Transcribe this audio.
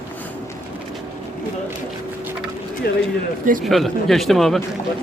Şöyle geçtim abi.